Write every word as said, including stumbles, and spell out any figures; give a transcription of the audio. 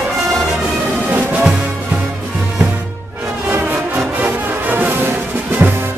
(no speech)